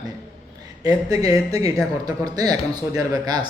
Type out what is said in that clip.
এর থেকে এটা করতে করতে এখন সৌদি আরবের কাজ।